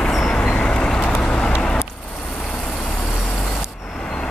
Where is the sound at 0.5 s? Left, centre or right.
Left.